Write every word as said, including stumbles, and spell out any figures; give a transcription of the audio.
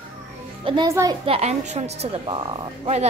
And there's like the entrance to the bar right there.